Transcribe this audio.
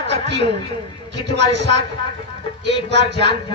करती हूँ कि तुम्हारे साथ एक बार जान।